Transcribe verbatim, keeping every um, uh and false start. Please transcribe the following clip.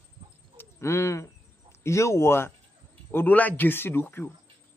Mm, ye wɔa, woɖo la dzesi ɖokuiwò.